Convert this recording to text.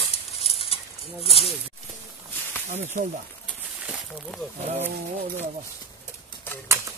Hani solda. Ha, burada. Ha, orada da bak.